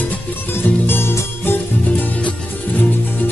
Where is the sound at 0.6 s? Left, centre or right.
Left.